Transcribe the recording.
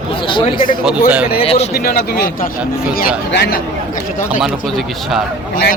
কত চাই উনি? গরু কিনো না তুমি। 100 চাই। আমার উপযোগী সার।